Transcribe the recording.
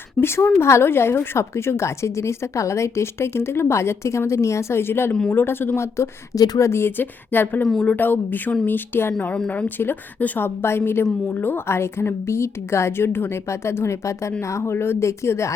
ভীষণ ভালো। যাই হোক, সব কিছু গাছের জিনিস তো একটা আলাদাই টেস্ট হয়, কিন্তু এগুলো বাজার থেকে আমাদের নিয়ে আসা হয়েছিলো। আর মূলোটা শুধুমাত্র জেঠুরা দিয়েছে, যার ফলে মূলোটাও ভীষণ মিষ্টি আর নরম নরম ছিল। তো সবাই মিলে মূলো আর এখানে বিট, গাজর, ধনেপাতা, ধনেপাতা না হলেও দেখি ওদের।